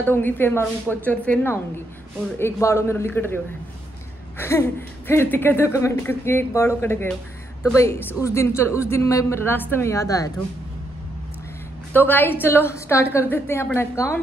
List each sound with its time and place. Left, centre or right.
0.0 s a woman's voice: centre
4.4 s speech: centre
11.9 s speech: centre